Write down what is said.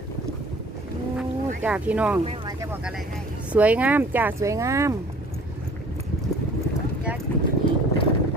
โอ้จ้าพี่น้อง แม่มาจะบอกอะไรให้ สวยงามจ้าสวยงาม จ้า